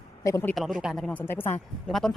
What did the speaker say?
ได้ผลผลิตตลอดฤดูกาลนะพี่น้องสนใจพุทราหรือว่าต้น